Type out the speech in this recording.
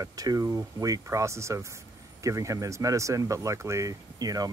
2-week process of giving him his medicine, but luckily, you know,